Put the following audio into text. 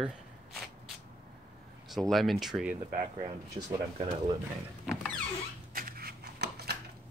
There's a lemon tree in the background, which is what I'm going to illuminate.